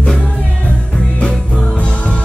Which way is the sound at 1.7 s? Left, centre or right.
Left.